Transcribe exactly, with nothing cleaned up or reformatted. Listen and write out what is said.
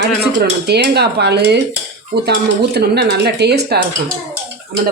அடிச்சுக்கிறணும். தேங்காய் பால் ஊற்றாம ஊற்றுனோம்னா நல்லா டேஸ்ட்டாக இருக்கும். நம்ம இந்த.